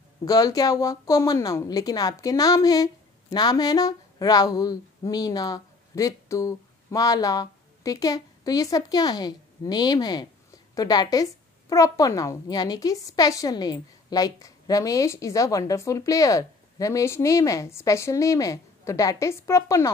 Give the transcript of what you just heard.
Girl क्या हुआ? Common noun, लेकिन आपके नाम है, नाम है ना, राहुल, मीना, रितु, माला, ठीक है। तो ये सब क्या है? नेम है, तो that is proper noun, यानी कि special name. Like Ramesh is a wonderful player, Ramesh name है, स्पेशल नेम है, तो that is proper noun.